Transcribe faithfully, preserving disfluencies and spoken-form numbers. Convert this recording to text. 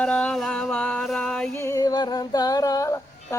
தாராள வாராகி வரம் தாராள.